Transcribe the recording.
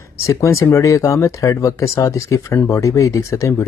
Sequence embroidery का काम है थ्रेड वर्क के साथ इसकी फ्रंट बॉडी पे, ये देख सकते हैं।